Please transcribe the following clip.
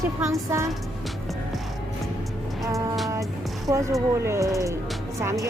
Tu prends ça? 3 euros le 3